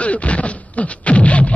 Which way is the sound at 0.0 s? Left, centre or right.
Left.